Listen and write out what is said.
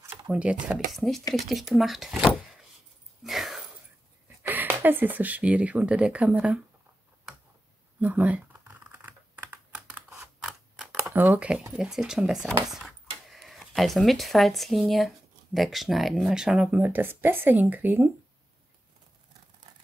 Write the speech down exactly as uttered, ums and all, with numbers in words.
Und jetzt habe ich es nicht richtig gemacht. Es ist so schwierig unter der Kamera. Nochmal. Okay, jetzt sieht schon besser aus. Also mit Falzlinie wegschneiden. Mal schauen, ob wir das besser hinkriegen.